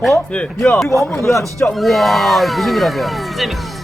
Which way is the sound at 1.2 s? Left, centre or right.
Left.